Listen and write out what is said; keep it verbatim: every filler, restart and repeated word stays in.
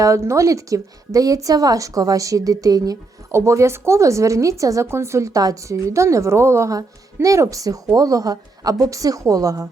Однолітків дається важко вашій дитині, обов'язково зверніться за консультацією до невролога, нейропсихолога або психолога.